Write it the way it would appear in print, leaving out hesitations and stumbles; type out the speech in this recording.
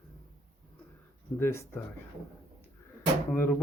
Десь так. Але